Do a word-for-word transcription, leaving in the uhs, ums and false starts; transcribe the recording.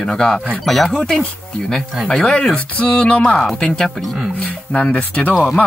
いうのが、はい。まあ、Yahoo 天気っていうね、はいまあ、いわゆる普通のまあ、お天気アプリうんうん。なんですけど、まあ、